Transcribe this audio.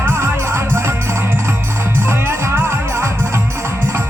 આંગણે, એના આંગણે.